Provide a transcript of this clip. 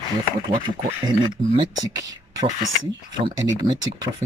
We've got what we call enigmatic prophecy. From enigmatic prophecy.